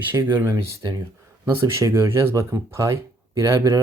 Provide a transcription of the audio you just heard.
Bir şey görmemiz isteniyor. Nasıl bir şey göreceğiz? Bakın pay birer birer.